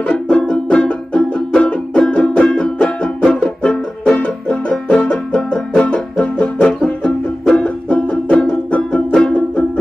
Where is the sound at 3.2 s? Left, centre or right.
Centre.